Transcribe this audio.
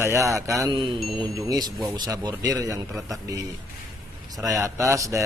Saya akan mengunjungi sebuah usaha bordir yang terletak di Serai Atas,